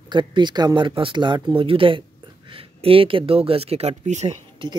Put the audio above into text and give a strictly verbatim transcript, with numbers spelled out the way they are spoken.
Cut piece का हमारे पास लाट मौजूद है, एक या दो गज़ के कट पीस है, ठीक है।